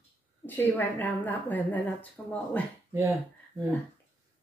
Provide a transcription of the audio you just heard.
She went round that way and then had to come all the way. Yeah.